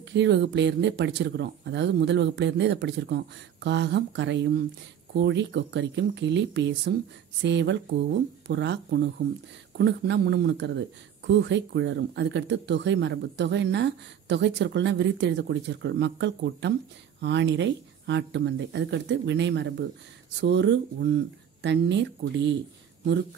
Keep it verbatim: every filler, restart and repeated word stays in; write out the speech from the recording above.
கீழ் வகுப்புலேருந்தே படிச்சிருக்கிறோம். அதாவது முதல் வகுப்புலேருந்தே இதை படிச்சிருக்கோம். காகம் கரையும், கோழி கொக்கரிக்கும், கிளி பேசும், சேவல் கூவும், புறா குணுகும். குணுகும்னா முணுமுணுக்கிறது. கூகை குழறும். அதுக்கடுத்து தொகை மரபு. தொகைன்னா தொகை சொற்கள்னா விரித்து எழுதக்கூடிய சொற்கள். மக்கள் கூட்டம், ஆணிரை, ஆட்டு மந்தை. அதுக்கடுத்து வினை மரபு. சோறு உண், தண்ணீர் குடி, முறுக்கு.